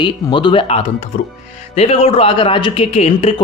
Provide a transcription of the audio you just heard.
ಮದುವೆ ಆದಂಥವರು. ದೇವೇಗೌಡರು ಆಗ ರಾಜಕೀಯಕ್ಕೆ ಎಂಟ್ರಿ.